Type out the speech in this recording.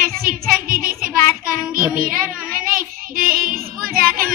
शिक्षक दीदी से बात करूंगी। मेरा रोना नहीं, स्कूल जाकर।